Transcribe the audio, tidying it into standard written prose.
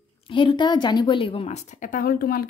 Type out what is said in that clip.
সেই দুটা জানিবই লাগিব মাষ্ট। এটা হ'ল তোমালোকে।